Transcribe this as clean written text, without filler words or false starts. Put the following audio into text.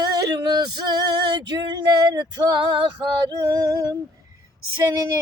Kırmızı güller takarım senin.